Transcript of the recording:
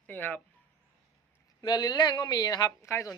นี่ครับ เรือลิ้นเร่งก็มีนะครับ ใครสน